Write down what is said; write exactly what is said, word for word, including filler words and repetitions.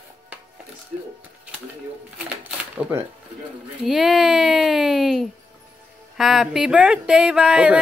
Open it. Yay! Happy birthday, Violet!